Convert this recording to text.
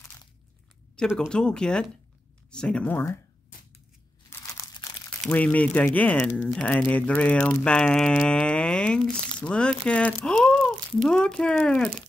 Typical toolkit. Say no more. We meet again, tiny drill bags. Look at, oh, look at.